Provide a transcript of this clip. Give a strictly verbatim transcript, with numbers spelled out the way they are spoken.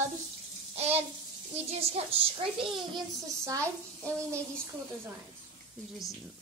And we just kept scraping against the side, and we made these cool designs. You just.